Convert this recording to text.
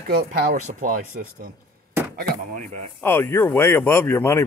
Backup power supply system. I got my money back. Oh, you're way above your money.